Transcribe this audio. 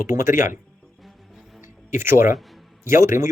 Матеріалів. І вчора я отримую.